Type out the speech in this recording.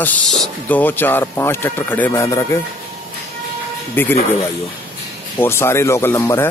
2, 4, 5 tractor खड़े महिंद्रा के बिक्री के भाइयों, और सारे लोकल नंबर है।